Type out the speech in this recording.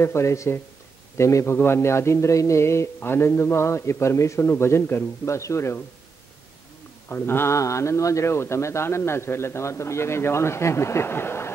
ફરે છે, તેમે ભગવાનને આધીન રહીને આનંદમાં એ પરમેશ્વરનું ભજન કરવું. બસ, શું રહેવું? હા, આનંદમાં જ રહેવું. તમે તો આનંદના છો, એટલે તમારે તો બીજે કઈ જવાનું છે ને.